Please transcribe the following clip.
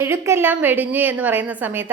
അഴുക്കെല്ലാം വെടിഞ്ഞ് എന്ന് പറയുന്ന സമയത്ത്.